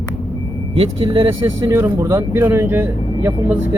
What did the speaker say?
Yetkililere sesleniyorum buradan. Bir an önce yapılması